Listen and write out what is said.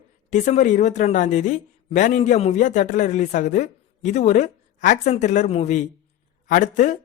December 22ஆம் தேதி pan India மூவியாக தேட்டரில் ரிலீஸ் ஆகுது. இது ஒரு action thriller movie. அடுத்து.